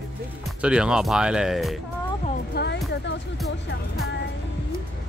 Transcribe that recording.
这里很好拍嘞，超好拍的，到处都想拍。